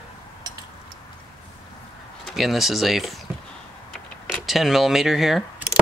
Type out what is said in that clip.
Again, this is a 10 millimeter here.